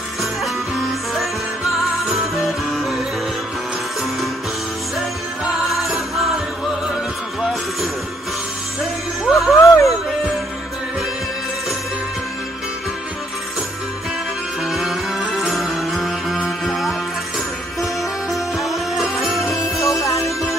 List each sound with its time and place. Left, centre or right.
0.2 s music: centre
5.4 s music: centre
9.2 s music: centre
14.6 s music: centre
18.3 s music: centre
19.8 s music: left